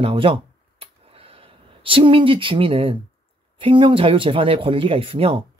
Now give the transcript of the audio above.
나오죠. 식민지 주민은 생명, 자유, 재산의 권리가 있으며.